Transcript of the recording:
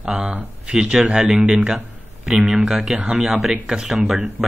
feature है LinkedIn का premium का कि हम यहाँ पर एक कस्टम